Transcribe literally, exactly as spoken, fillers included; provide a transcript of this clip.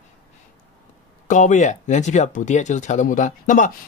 高位燃气票补跌就是调的末端。那么。